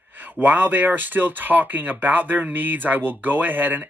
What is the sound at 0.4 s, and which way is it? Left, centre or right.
Speech, right.